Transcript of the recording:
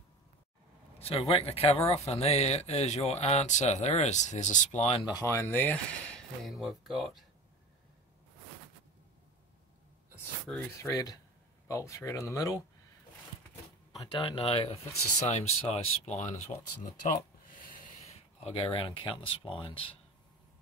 So we've whacked the cover off, and there is your answer. There's a spline behind there, and we've got a screw thread, bolt thread in the middle. I don't know if it's the same size spline as what's in the top. I'll go around and count the splines.